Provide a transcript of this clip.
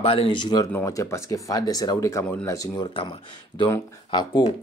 B'ale ni Junior ni ɲɔgɔn cɛ, parce que fa dɛsɛra, o de kama o nana Junior kama. Donc a ko.